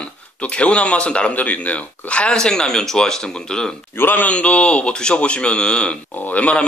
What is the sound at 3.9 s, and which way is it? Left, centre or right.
Speech, left.